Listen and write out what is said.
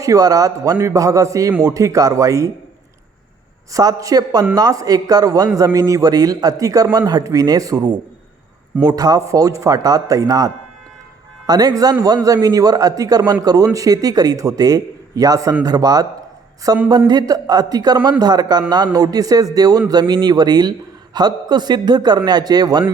शिवारात वन विभागाची मोठी कारवाई. 750 एकर वन जमिनीवरील अतिक्रमण हटविणे सुरू. मोठा फौजफाटा तैनात. अनेकजण वन जमिनीवर अतिक्रमण करून शेती करीत होते. या संदर्भात संबंधित अतिक्रमणधारकांना नोटिसेस देऊन जमिनीवरील हक्क सिद्ध करण्याचे वन.